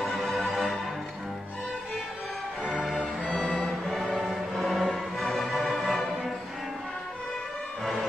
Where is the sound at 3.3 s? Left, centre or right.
Left.